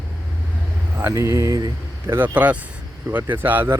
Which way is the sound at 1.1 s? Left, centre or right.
Right.